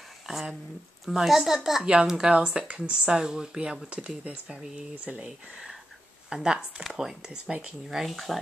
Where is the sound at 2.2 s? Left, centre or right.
Centre.